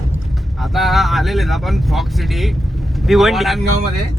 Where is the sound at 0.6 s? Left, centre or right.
Centre.